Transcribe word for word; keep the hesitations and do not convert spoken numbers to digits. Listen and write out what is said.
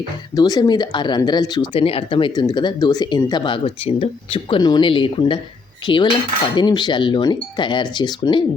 దోశ మీద ఆ రంధ్రాలు చూస్తేనే అర్థమవుతుంది కదా దోశ ఎంత బాగా వచ్చిందో. చుక్క నూనె లేకుండా కేవలం పది నిమిషాల్లోనే తయారు చేసుకునే.